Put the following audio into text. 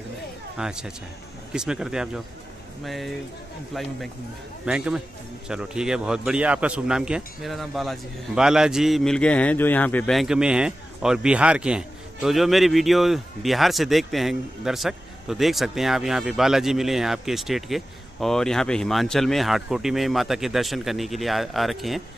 अच्छा अच्छा, किस में करते हैं आप जॉब? मैं एम्प्लॉय हूँ बैंकिंग में। बैंक में? चलो ठीक है, बहुत बढ़िया। आपका शुभ नाम क्या है? मेरा नाम बालाजी है। बालाजी मिल गए हैं जो यहाँ पे बैंक में हैं और बिहार के हैं। तो जो मेरी वीडियो बिहार से देखते हैं दर्शक, तो देख सकते हैं आप यहाँ पे बालाजी मिले हैं आपके स्टेट के, और यहाँ पे हिमाचल में हाटकोटी में माता के दर्शन करने के लिए आ रखे हैं।